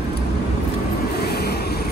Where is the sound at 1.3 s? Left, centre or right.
Left.